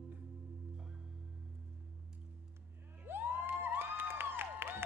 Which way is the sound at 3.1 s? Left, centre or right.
Right.